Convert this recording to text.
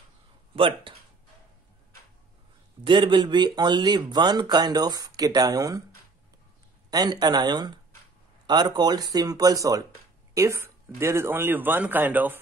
But there will be only one kind of cation and anion are called simple salt. If there is only one kind of